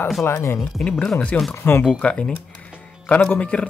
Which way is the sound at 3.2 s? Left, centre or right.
Left.